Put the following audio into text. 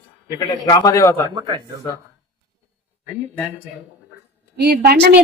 ఇక్కడ గ్రామ దేవత. ఈ బండ మీద.